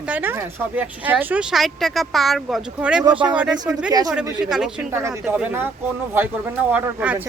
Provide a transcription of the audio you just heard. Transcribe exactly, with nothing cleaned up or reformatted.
তাই না? হ্যাঁ, সবই একশো ষাট। একশো ষাট টাকা পার গজ। ঘরে বসে অর্ডার করবেন, ঘরে বসে কালেকশন করে হাতে হবে না, কোনো ভয় করবেন না, অর্ডার করবেন। আচ্ছা।